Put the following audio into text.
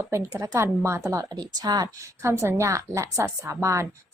เป็นกันและกันมาตลอดอดีตชาติคำสัญญาและสัตย์สาบาน